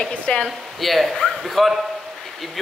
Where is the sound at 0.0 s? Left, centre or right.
Left.